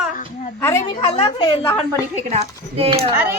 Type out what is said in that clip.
अरे, मी खाल्ला लहानपणी खेकडा ते. अरे.